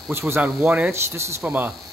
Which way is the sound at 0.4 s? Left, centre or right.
Centre.